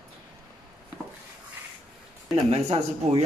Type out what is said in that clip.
那门扇是不一样。